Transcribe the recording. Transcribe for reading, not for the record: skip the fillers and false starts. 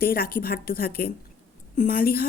রাকিব হাঁটতে থাকে। মালিহা।